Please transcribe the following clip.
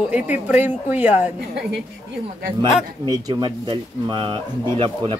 Ipiprame ko yan. Yung maganda. Medyo hindi lang po na.